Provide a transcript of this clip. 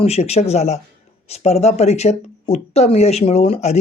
शिक्षक झाला. स्पर्धा परीक्षेत उत्तम यश मिळवून.